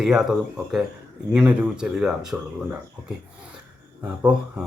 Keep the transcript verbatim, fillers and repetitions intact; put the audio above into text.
ചെയ്യാത്തതും ഒക്കെ ഇങ്ങനൊരു ചെറിയൊരു ആവശ്യമുള്ളത് കൊണ്ടാണ്. ഓക്കെ, അപ്പോൾ.